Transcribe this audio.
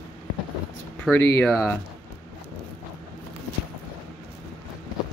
It's pretty.